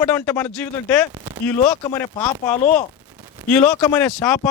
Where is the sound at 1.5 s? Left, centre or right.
Centre.